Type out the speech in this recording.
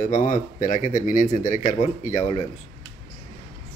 Entonces vamos a esperar que termine de encender el carbón y ya volvemos.